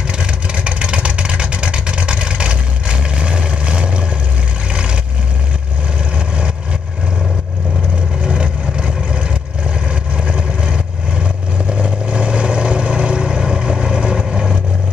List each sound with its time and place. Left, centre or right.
0.2 s vehicle: right
6.1 s vehicle: right
8.2 s vehicle: right